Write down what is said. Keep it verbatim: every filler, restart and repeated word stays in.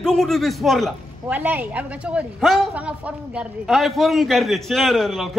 Don o don i bɛ sport la. Walayi, a bɛ kɛ cogo di? Han? F'an ka forme garder. A ye forme garder tiɲɛ yɛrɛ yɛrɛ la. O.